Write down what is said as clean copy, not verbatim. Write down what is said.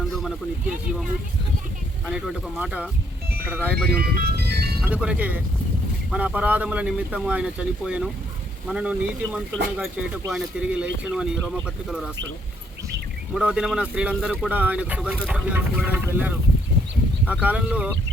మనకు నిత్య జీవము అనేటువంటి ఒక మాట అక్కడ రాయబడి ఉంటుంది. అందుకొరకే మన అపరాధముల నిమిత్తము ఆయన చనిపోయెను, మనను నీతిమంతులనుగా చేయుటకు ఆయన తిరిగి లేచెను అని రోమపత్రికలో రాస్తారు. మూడవ దినమున స్త్రీలందరూ కూడా ఆయనకు సుగంధ ద్రవ్యాలు పోయడానికి వెళ్ళారు. ఆ కాలంలో.